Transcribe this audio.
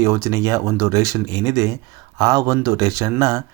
ಯೋಜನೆಯ ಒಂದು ರೇಷನ್ ಏನಿದೆ, ಆ ಒಂದು ರೇಷನ್ನ.